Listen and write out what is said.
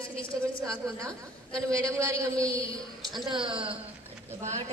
Disturbance కాకుండా. కానీ madam గారు ఇక మీ అంత బాగా.